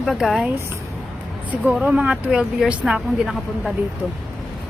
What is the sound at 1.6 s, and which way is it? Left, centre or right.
A woman's voice, centre.